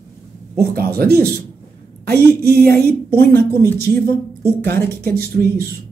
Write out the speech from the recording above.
Por causa disso. Aí põe na comitiva o cara que quer destruir isso.